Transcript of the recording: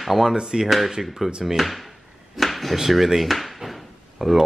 I wanted to see her if she could prove to me if she really.